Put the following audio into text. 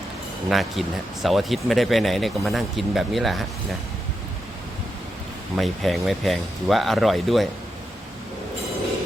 น่ากินฮะเสาร์อาทิตย์ไม่ได้ไปไหนเนี่ยก็มานั่งกินแบบนี้แหละฮะนะ ไม่แพงไม่แพงถือว่าอร่อยด้วย